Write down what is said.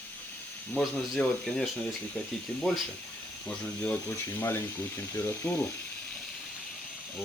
Можно сделать, конечно, если хотите больше, можно сделать очень маленькую температуру.